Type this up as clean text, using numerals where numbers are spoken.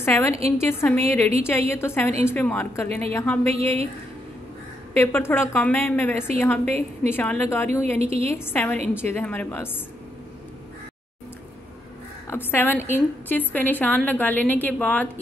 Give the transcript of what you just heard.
7 inches हमें ready चाहिए तो 7 इंच पे मार्क कर लेना। यहाँ पे ये पेपर थोड़ा कम है, मैं वैसे यहाँ पे निशान लगा रही हूँ, यानी कि ये 7 इंचेस है हमारे पास। अब 7 इंचेस पे निशान लगा लेने के बाद।